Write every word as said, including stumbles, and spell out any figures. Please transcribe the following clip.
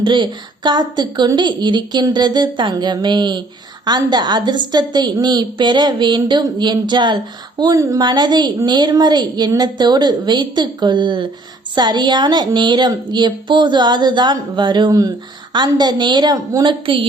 காத்து கொண்டு இருக்கின்றது தங்கமே. அந்த அதிர்ஷ்டத்தை நீ பெற வேண்டும் என்றால் உன் மனதை நேர்மறை எண்ணத்தோடு வைத்துக்கொள். சரியான நேரம் எப்போதாவது தான் வரும். அந்த நேரம் உனக்கு.